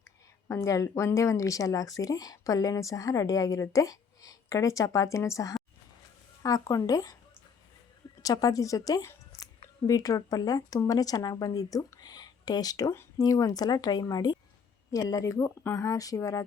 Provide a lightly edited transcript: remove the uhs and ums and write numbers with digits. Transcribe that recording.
ಒಂದೇ ಒಂದು ವಿಷಲ್ ಹಾಕ್ಸಿದ್ರೆ ಪಲ್ಯನೂ ಸಹ ರೆಡಿಯಾಗಿರುತ್ತೆ. ಈ ಕಡೆ ಚಪಾತಿನೂ ಸಹ ಹಾಕ್ಕೊಂಡೆ. ಚಪಾತಿ ಜೊತೆ ಬೀಟ್ರೋಟ್ ಪಲ್ಯ ತುಂಬಾ ಚೆನ್ನಾಗಿ ಬಂದಿತ್ತು ಟೇಸ್ಟು. ನೀವು ಒಂದು ಸಲ ಟ್ರೈ ಮಾಡಿ. ಎಲ್ಲರಿಗೂ ಮಹಾಶಿವರಾತ್ರಿ.